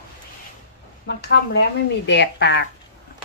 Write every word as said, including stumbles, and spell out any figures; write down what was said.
มันค่ำแล้วไม่มีแดดตาก